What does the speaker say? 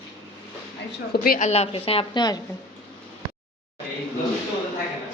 খুবই আল্লাহ হাফিজ। হ্যাঁ, আপনিও আসবেন।